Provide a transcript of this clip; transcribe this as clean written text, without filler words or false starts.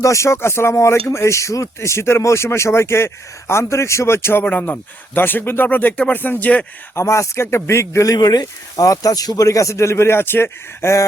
দর্শক আসসালামু আলাইকুম। এই শীতের মৌসুমে সবাইকে আন্তরিক শুভেচ্ছা অভিনন্দন। দর্শক বিন্দু, আপনারা দেখতে পাচ্ছেন যে আমার আজকে একটা বিগ ডেলিভারি, অর্থাৎ সুপারি গাছের ডেলিভারি আছে।